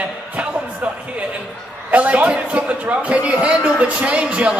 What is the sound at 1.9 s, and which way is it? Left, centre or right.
A woman's voice, right.